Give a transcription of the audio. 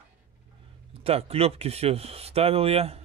Так, клепки все вставил я.